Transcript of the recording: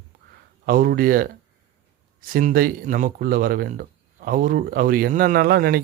அவருடைய சிந்தை நமக்குள்ளே வர வேண்டும். அவர் என்னென்னலாம் நினைக்க.